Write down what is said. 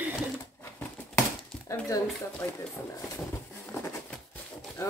I've done stuff like this enough.